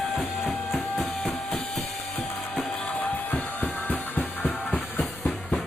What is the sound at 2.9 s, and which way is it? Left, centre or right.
Music, left.